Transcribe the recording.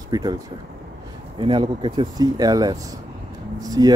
Hospital છે. એને આ લોકો કહે છે CLS.